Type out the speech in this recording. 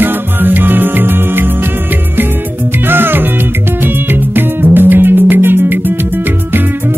Oh.